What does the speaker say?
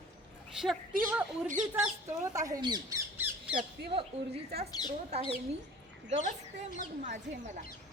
शक्ती व ऊर्जेचा स्रोत आहे मी, शक्ती व ऊर्जेचा स्रोत आहे मी, गवसते मग माझे मला.